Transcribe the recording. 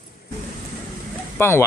傍晚。